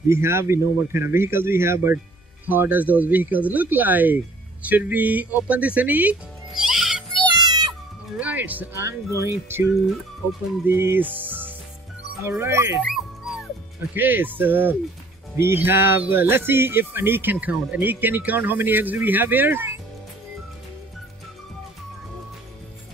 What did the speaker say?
We know what kind of vehicles we have, but how does those vehicles look like? Should we open this, Aneeq? Yes, we are! All right, so I'm going to open these. All right. Okay, so we have, let's see if Aneeq can count. Aneeq, can you count how many eggs do we have here? 1, 2, 3, 4, 5, 6,